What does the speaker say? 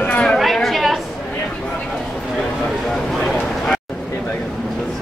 Right, Jess.